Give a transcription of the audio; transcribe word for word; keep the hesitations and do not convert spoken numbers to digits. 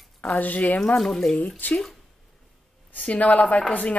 A gema no leite, senão ela vai cozinhar.